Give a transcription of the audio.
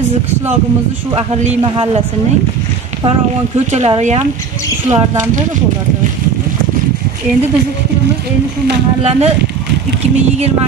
Bizni qishlog'imizni shu Ahillik mahallasining farovon ko'chalari ham shulardan biri bo'ladi. Endi bizni fikrimiz, endi shu mahallani 2020.